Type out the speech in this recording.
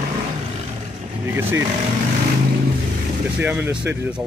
You can see I'm in the city. There's a